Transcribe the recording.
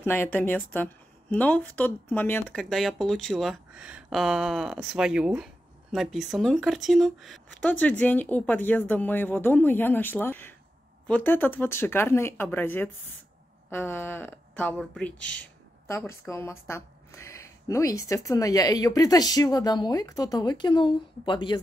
На это место. Но в тот момент, когда я получила свою написанную картину, в тот же день у подъезда моего дома я нашла вот этот вот шикарный образец Tower Bridge, Тауэрского моста. Ну и, естественно, я ее притащила домой, кто-то выкинул у подъезда.